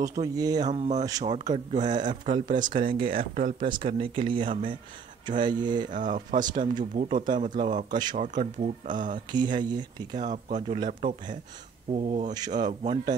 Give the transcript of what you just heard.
दोस्तों ये हम शॉर्टकट जो है F12 press करेंगे। F12 press करने के लिए हमें जो है ये फर्स्ट टाइम जो बूट होता है, मतलब आपका शॉर्टकट बूट की है ये, ठीक है। आपका जो लैपटॉप है वो वन टाइम।